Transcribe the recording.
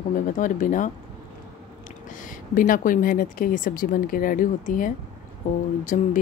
मैं बताऊँ, और बिना कोई मेहनत के ये सब्ज़ी बन के रेडी होती है। और जम भी।